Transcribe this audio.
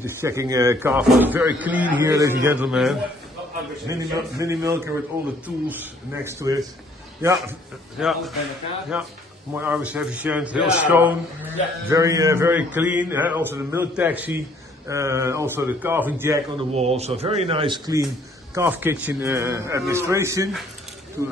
Just checking calf very clean here, ladies and gentlemen. Mini milker with all the tools next to it. Ja. Mooi arbeidsefficiënt, heel schoon. Very clean. Hè? Also the milk taxi. Also the calving jack on the wall. So very nice, clean calf kitchen administration.